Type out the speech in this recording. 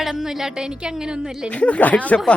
ഒന്നുമില്ല കേട്ടോ, എനിക്ക് അങ്ങനെ ഒന്നുമില്ല. കാഴ്ചപ്പാട്.